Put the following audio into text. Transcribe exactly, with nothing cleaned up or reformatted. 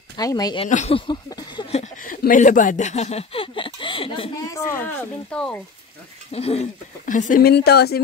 Ay, may ano. May labada. Simento. Simento. Simento, simento.